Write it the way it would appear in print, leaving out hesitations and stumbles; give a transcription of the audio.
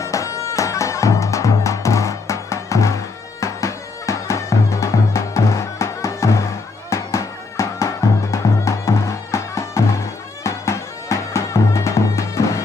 (no speech)